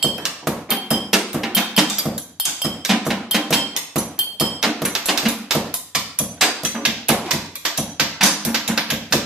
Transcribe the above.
(no speech)